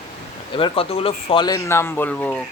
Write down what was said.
এবার কতগুলো ফলের নাম বলবো।